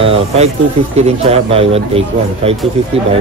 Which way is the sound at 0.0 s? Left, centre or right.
Centre.